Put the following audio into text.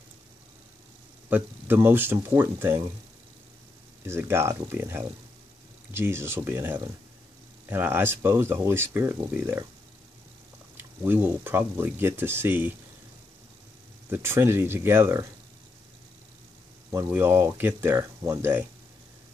But the most important thing is that God will be in heaven. Jesus will be in heaven. And I suppose the Holy Spirit will be there. We will probably get to see the Trinity together when we all get there one day.